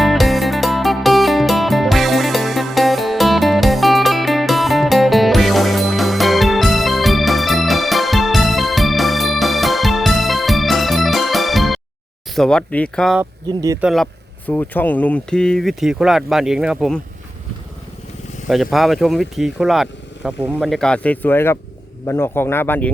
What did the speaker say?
สวัสดีครับ ยินดีต้อนรับสู่ช่องหนุ่มที่วิถีโคราชบ้านเองนะครับผม ก็จะพามาชมวิถีโคราชครับผมบรรยากาศสวยๆครับบ้านนอกของนาบ้านเอง